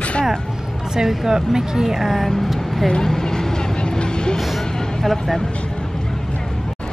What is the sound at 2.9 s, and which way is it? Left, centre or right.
Vehicle, left.